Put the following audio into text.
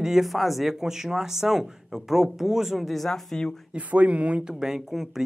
Iria fazer a continuação. Eu propus um desafio e foi muito bem cumprido.